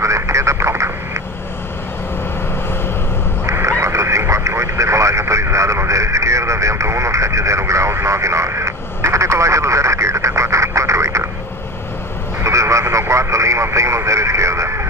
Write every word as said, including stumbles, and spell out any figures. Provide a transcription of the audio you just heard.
Da esquerda, pronto. quatro cinco quatro oito, decolagem autorizada no zero esquerda, vento cento e setenta graus nove nove. Livre decolagem no zero esquerda, T A M quatro cinco quatro oito. dois nove um quatro, linha mantém no zero esquerda.